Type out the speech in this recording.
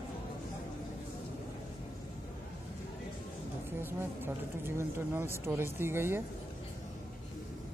देखिए इसमें 32 GB internal storage दी गई है।